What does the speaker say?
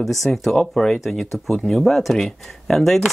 This thing to operate, I need to put new battery, and they